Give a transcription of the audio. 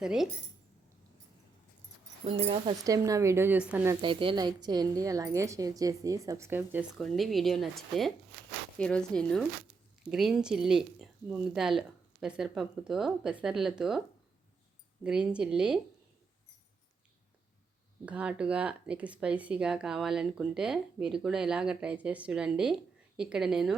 సరే, ముందుగా first time నా వీడియో చూస్తున్నట్లయితే లైక్ చేయండి, అలాగే షేర్ చేసి సబ్స్క్రైబ్ చేసుకోండి వీడియో నచ్చితే. ఈరోజు నేను green chilli moong dal పెసరపప్పుతో పెసర్లతో green chilli ఘాటుగా నీకు స్పైసీగా కావాలనుకుంటే మీరు కూడా ఇలాగ ట్రై చేసి చూడండి. ఇక్కడ నేను